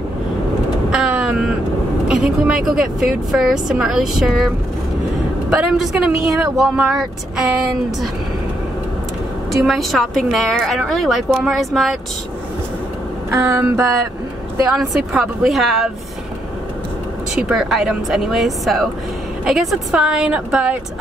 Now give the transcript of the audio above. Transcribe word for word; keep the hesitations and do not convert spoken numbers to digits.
Um, I think we might go get food first. I'm not really sure. But I'm just gonna meet him at Walmart and do my shopping there. I don't really like Walmart as much, um, but they honestly probably have cheaper items anyways, so I guess it's fine. But